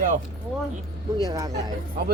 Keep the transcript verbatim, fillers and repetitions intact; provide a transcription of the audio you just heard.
มึงอย่าขาดไหล เอาไป